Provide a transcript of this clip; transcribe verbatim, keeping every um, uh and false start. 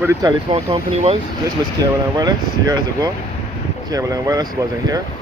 Where the telephone company was, this was Cable and Wireless years ago. Cable and Wireless wasn't here.